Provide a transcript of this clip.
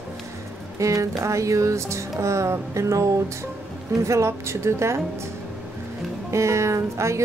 And I used an old envelope to do that. And I